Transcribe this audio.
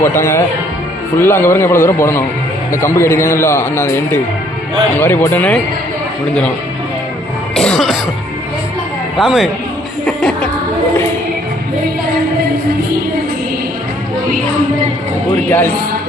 போட்டாங்க. ஃபுல்லாக அங்கே பாருங்க, எவ்வளோ தூரம் போடணும். இந்த கம்பு கட்டிருக்காங்கல்ல அண்ணா, அந்த எண்டு அங்கே வரையும் போட்டோன்னே முடிஞ்சிடும். ராமு ஒரு கேர்ள்ஸ்.